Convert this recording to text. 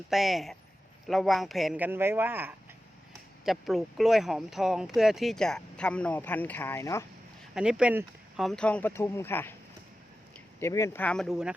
แต่ เราวางแผนกันไว้ว่า จะปลูกกล้วยหอมทองเพื่อที่จะทำหน่อพันธุ์ขายเนาะอันนี้เป็นหอมทองปทุมค่ะ เดี๋ยวพี่เป็นพามาดูนะ